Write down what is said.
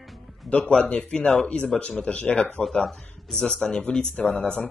Dokładnie finał i zobaczymy też, jaka kwota zostanie wylicytowana na sam